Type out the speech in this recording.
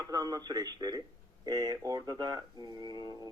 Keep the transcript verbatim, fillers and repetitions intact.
Yapılanma süreçleri. E, orada da